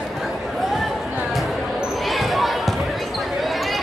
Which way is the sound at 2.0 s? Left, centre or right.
Centre.